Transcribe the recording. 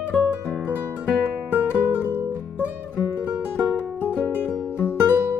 (no speech)